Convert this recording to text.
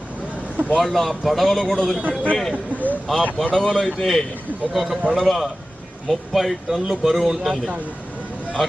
వాళ్ళు ఆ పడవలు కూడా వదిలిపెడితే ఆ పడవలు అయితే ఒక్కొక్క పడవ 30 టన్నులు బరువు ఉంటుంది.